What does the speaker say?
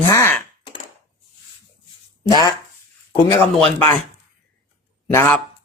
5นะ คุณก็คำนวณไป นะครับ